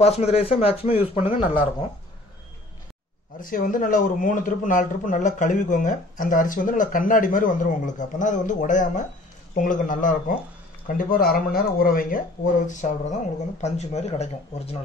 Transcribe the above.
பாஸ்மதி ரைஸை maximum use பண்ணுங்கள், நல்லாயிருக்கும். அரிசியை வந்து நல்லா ஒரு 3 திருப்பு 4 திருப்பு நல்லா கழுவிக்கோங்க. அந்த அரிசி வந்து நல்லா கண்ணாடி மாதிரி வந்துடும் உங்களுக்கு. அப்போ தான் அது வந்து உடையாமல் உங்களுக்கு நல்லாயிருக்கும். கண்டிப்பாக ஒரு அரை மணி நேரம் ஊற வைங்க. ஊற வச்சு சாப்பிட்றது தான் உங்களுக்கு வந்து பஞ்சு மாதிரி கிடைக்கும் ஒரிஜினல்.